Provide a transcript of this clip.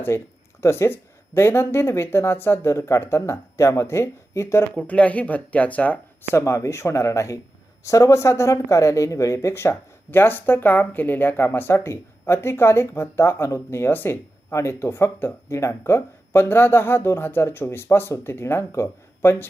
जाईल. तसेच दैनंदिन वेतनाचा दर काढताना त्यामध्ये इतर कुठल्याही भत्त्याचा समावेश होणार नाही. सर्वसाधारण कार्यालयीन वेळेपेक्षा जास्त काम केलेल्या कामासाठी अतिकालिक भत्ता अनुज्ञेय असेल आणि तो फक्त दिनांक 15/10/2024पासून ते दिनांक 25.